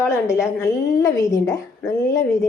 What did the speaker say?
കണ്ടില്ല, നല്ല വീതിയുണ്ട്, നല്ല വീതി.